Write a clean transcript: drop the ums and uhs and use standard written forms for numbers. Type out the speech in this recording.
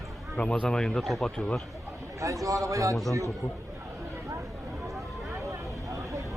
Ramazan ayında top atıyorlar. Ramazan topu.